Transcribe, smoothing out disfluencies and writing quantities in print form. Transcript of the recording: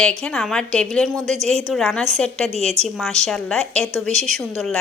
দেখেন আমার টেবিলের মধ্যে যেহেতু রানার সেটটা দিয়েছি, মাশাআল্লাহ এত বেশি সুন্দর।